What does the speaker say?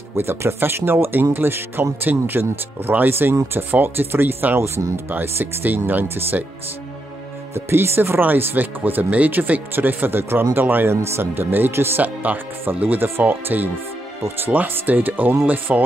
with a professional English contingent rising to 43,000 by 1696. The Peace of Ryswick was a major victory for the Grand Alliance and a major setback for Louis XIV, but lasted only 4